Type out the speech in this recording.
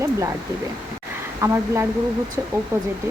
Blood দিবে। আমার blood group হচ্ছে ও পজিটিভ।